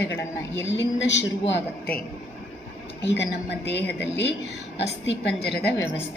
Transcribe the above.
ಎಲ್ಲಿಂದ ಶುರುವಾಗುತ್ತೆ? ಈಗ ನಮ್ಮ ದೇಹದಲ್ಲಿ ಅಸ್ಥಿಪಂಜರದ ವ್ಯವಸ್ಥೆ.